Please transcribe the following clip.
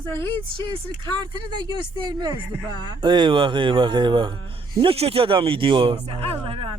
Hiç şeysini, kartını da göstermezdi bana. Eyvah eyvah eyvah. Ne kötü adamıydı o. Neyse, Allah rahmet.